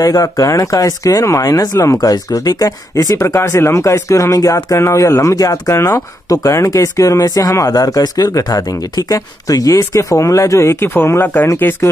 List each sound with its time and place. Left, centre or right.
0.0 s speech: left